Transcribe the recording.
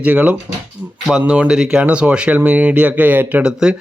പേജുകളും വന്നുകൊണ്ടിരിക്കുകയാണ്. Social media ഒക്കെ ഏറ്റെടുത്ത്.